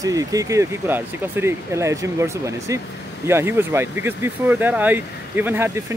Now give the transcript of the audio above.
चाहिँ केही केही केही कुराहरू चाहिँ कसरी यसलाई एज्युम गर्छु भनेपछि, yeah, he was right, because before that I even had different.